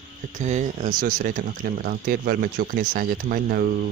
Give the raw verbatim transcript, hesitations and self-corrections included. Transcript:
OK សួស្តីទាំងអស់គ្នាម្ដងទៀតវិលមកជួបគ្នាសាជាថ្មីនៅ។